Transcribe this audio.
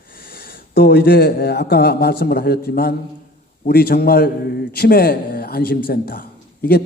또 이제 아까 말씀을 하셨지만 우리 정말 치매 안심센터 이게.